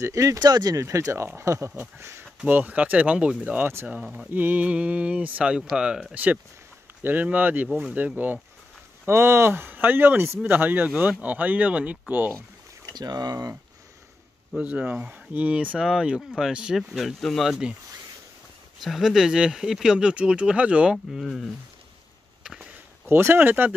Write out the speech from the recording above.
이제 일자진을 펼쳐라. 뭐 각자의 방법입니다. 자, 2, 4, 6, 8, 10 10마디 보면 되고, 활력은 있습니다. 활력은 있고, 자, 보자. 2, 4, 6, 8, 10 12마디. 자, 근데 이제 잎이 엄청 쭈글쭈글하죠. 고생을 했다는.